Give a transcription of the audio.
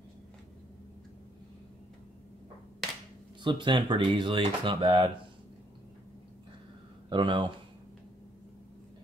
Slips in pretty easily. It's not bad. I don't know.